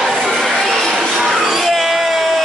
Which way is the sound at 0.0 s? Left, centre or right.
Centre.